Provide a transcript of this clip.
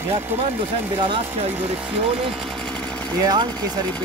Mi raccomando sempre la maschera di protezione e anche sarebbe